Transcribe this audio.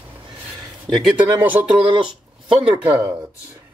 Y aquí tenemos otro de los Thundercats.